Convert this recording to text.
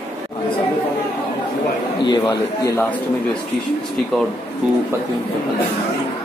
ये वाले, ये लास्ट में जो स्टिक और टू परफ्यूम है।